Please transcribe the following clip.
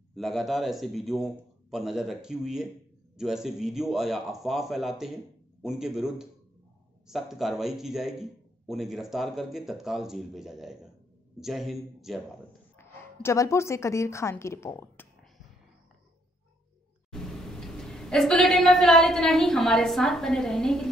लगातार ऐसे वीडियो पर नज़र रखी हुई है। जो ऐसे वीडियो या अफवाह फैलाते हैं उनके विरुद्ध सख्त कार्रवाई की जाएगी, उन्हें गिरफ्तार करके तत्काल जेल भेजा जाएगा। जय हिंद, जय भारत। जबलपुर से कदीर खान की रिपोर्ट। इस बुलेटिन में फिलहाल इतना ही। हमारे साथ बने रहने के लिए।